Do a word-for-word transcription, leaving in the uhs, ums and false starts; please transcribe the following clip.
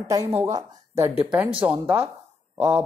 Time होगा, that depends on the.